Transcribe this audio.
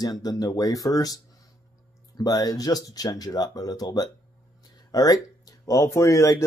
Than the wafers, but just to change it up a little bit. All right. Well, hopefully you like